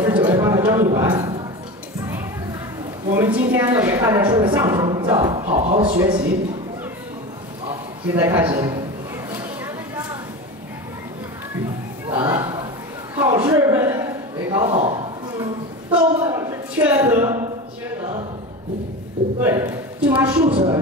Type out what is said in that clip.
是九月班的张一凡。我们今天要给大家说的相声叫《好好学习》。好，现在开始。咋了？考试没考好。都怪老师缺德。缺德。对，就拿数学来。